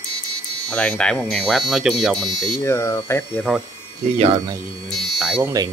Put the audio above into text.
Ở đây tải 1000W, nói chung giờ mình chỉ test vậy thôi, chứ giờ này tải bóng đèn.